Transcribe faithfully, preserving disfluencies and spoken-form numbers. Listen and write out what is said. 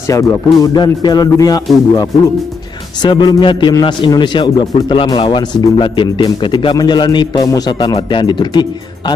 U dua puluh dan Piala Dunia U dua puluh. Sebelumnya, Timnas Indonesia U dua puluh telah melawan sejumlah tim-tim ketika menjalani pemusatan latihan di Turki.